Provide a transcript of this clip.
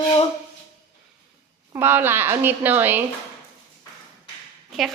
บ่เอาหลายเอานิดหน่อย แค่